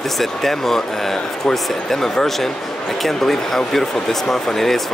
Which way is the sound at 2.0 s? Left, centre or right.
Centre.